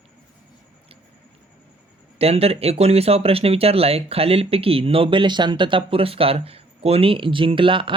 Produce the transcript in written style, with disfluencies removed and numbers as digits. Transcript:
त्यानंतर 19वा प्रश्न विचारला आहे, खालीलपैकी नोबेल शांतता पुरस्कार कोणी जिंकला?